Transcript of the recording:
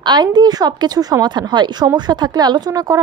আইন দিয়ে সবকিছু সমাধান হয়, সমস্যা থাকলে আলোচনা করা।